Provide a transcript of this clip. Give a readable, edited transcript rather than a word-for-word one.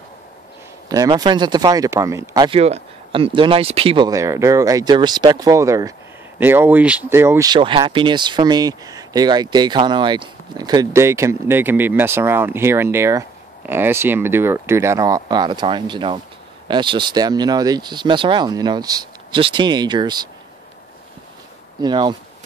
Yeah, my friends at the fire department. I feel they're nice people there. They're respectful. They always show happiness for me. They kind of like they can be messing around here and there. I see them do that a lot of times, you know. That's just them, you know. They just mess around, you know. It's just teenagers, you know.